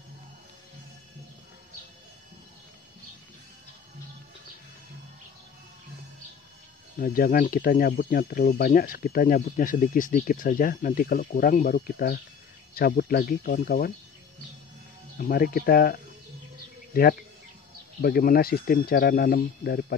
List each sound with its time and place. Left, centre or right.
7.0 s speech: left
15.1 s speech: left
18.0 s speech: left